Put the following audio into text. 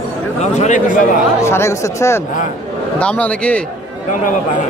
21.5 চাচ্ছেন? দামড়া নাকি?